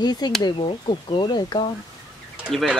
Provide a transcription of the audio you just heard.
Hy sinh đời bố, củng cố đời con. Như vậy.